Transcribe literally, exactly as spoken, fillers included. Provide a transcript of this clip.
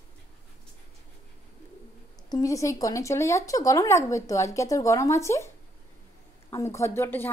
তুমি যে সেই কনে চলে যাচ্ছ, গরম লাগবে তো, আজকে এত গরম আছে। আমি ঘর দুয়ারটা।